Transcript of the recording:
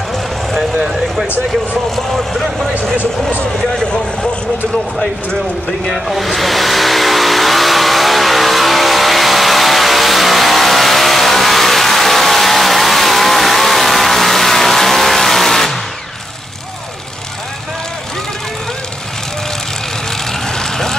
En ik weet zeker dat Van Bauer druk bezig is om constant te kijken van wat moeten nog eventueel dingen anders gaan.